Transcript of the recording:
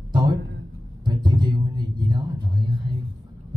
Tối phải chiều chiều hay gì đó Hà Nội hay.